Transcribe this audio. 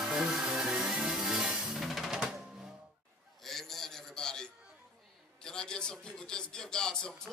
Amen, everybody. Can I get some people just give God some praise?